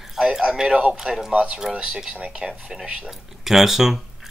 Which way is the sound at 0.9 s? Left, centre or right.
Centre.